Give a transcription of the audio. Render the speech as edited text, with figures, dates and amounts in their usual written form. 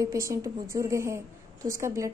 कोई पेशेंट बुजुर्ग है तो उसका ब्लड।